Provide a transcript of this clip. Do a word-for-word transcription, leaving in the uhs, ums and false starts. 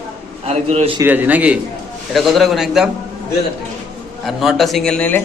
আরেক জোড়া সিরাজি নাকি? এটা কত রাখবেন একদম? দুই হাজার টাকা। আর নটা সিঙ্গেল নিলে?